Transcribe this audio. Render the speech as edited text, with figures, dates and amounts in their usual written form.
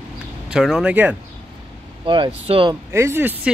Turn on again. All right, so as you see,